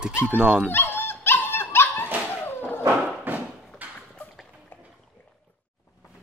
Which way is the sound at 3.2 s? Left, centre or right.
Right.